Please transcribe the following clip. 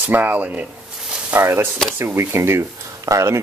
Smile in it. All right, let's see what we can do. All right, let me.